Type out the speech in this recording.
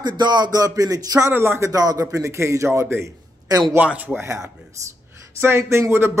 A dog up in the, try to lock a dog up in the cage all day and watch what happens. Same thing with a